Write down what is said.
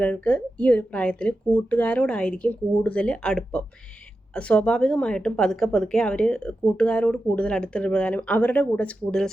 കുട്ടികൾക്ക് ഈ ഒരു പ്രായത്തിൽ കൂട്ടുകാരോടായിരിക്കും കൂടുതൽ അടുപ്പം. സ്വാഭാവികമായിട്ടും പതുക്കെ പതുക്കെ അവർ കൂട്ടുകാരോട് കൂടുതൽ അടുത്തിടപഴകാനും അവരുടെ കൂടെ കൂടുതൽ.